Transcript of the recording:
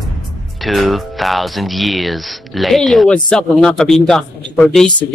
2,000 years later. Hey, yo, what's up mga kabingka? For today's